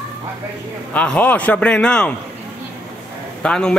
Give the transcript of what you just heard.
A rocha, Brenão. Tá no